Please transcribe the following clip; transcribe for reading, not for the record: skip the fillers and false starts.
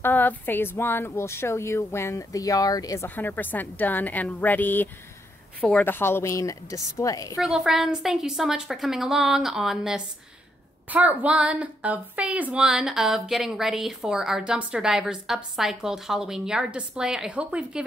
Of phase one. We'll show you when the yard is 100% done and ready for the Halloween display. Frugal friends, thank you so much for coming along on this part one of phase one of getting ready for our Dumpster Divers Upcycled Halloween yard display. I hope we've given